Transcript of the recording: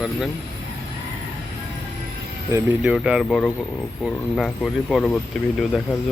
পারবেন। এই ভিডিওটা আর বড় না করি, পরবর্তী ভিডিও দেখার জন্য।